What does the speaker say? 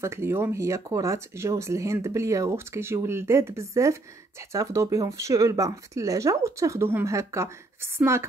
اليوم هي كرات جوز الهند بالياغورت، كيجيو لذاذ بزاف، تحتفظوا بهم في شي علبة في الثلاجة وتاخذوهم هكا في السناك.